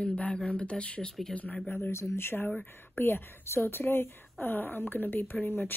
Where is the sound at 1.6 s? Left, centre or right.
Left.